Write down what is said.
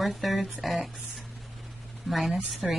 4/3 x minus 3.